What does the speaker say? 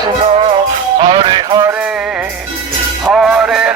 Hare Hare, Hare.